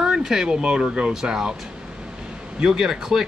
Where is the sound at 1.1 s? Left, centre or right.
Centre.